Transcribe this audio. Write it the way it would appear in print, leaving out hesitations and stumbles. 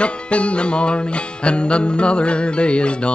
Up in the morning and another day is dawning.